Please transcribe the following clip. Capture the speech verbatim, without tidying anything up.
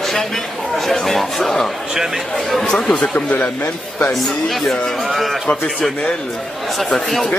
Jamais. Comment ça? Jamais. Il me semble que vous êtes comme de la même famille euh, professionnelle. Ça fitterait.